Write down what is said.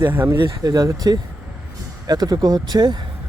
আমি যে যাচ্ছি এতটুকু হচ্ছে।